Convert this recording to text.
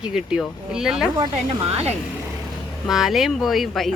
കിട്ടിയോ? ഇല്ലല്ലോ. പോട്ടെ, എന്റെ മാല കിട്ടി. മാലയും പോയി.